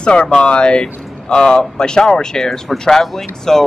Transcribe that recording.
These are my shower chairs for traveling. So